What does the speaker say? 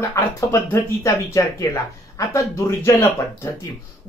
अर्थपद्धतीचा विचार केला. आता दुर्जन पद्धती.